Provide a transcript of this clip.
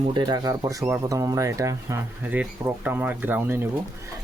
মোডে রাখার পর সবার প্রথম আমরা এটা রেড প্রকটা আমরা গ্রাউন্ডে নেব।